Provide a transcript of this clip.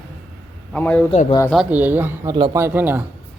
આમાં એવું થાય ભાઈ, થાકી જઈએ એટલે પાઇપ છે ને.